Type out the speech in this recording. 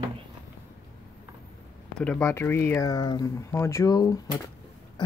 To the battery module, but